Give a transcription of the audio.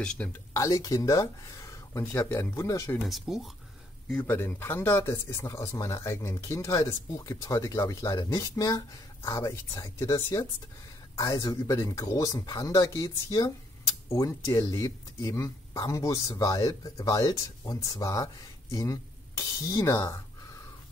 Bestimmt alle Kinder. Und ich habe hier ein wunderschönes Buch über den Panda. Das ist noch aus meiner eigenen Kindheit. Das Buch gibt's heute, glaube ich, leider nicht mehr. Aber ich zeige dir das jetzt. Also über den großen Panda geht's hier. Und der lebt im Bambuswald und zwar in China.